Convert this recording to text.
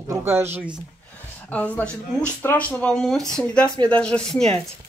Другая жизнь. Значит, муж страшно волнуется, не даст мне даже снять.